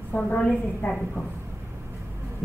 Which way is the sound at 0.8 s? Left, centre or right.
Left.